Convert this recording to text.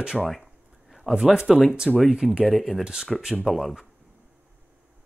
A try. I've left the link to where you can get it in the description below.